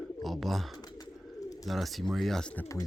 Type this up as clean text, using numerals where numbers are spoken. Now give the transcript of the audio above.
Oba. Zaraz i moje jasne pójdą.